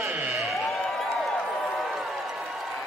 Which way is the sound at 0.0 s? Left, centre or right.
Right.